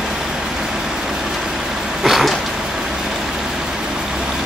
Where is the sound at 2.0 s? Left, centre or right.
Centre.